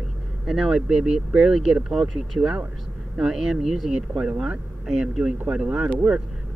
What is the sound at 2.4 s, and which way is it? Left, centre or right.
Speech, centre.